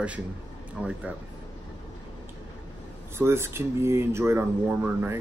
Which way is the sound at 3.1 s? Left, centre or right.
Centre.